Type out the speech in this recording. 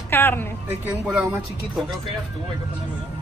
Carne. Es que es un volado más chiquito. Creo que ya estuvo, hay que ponerlo ya.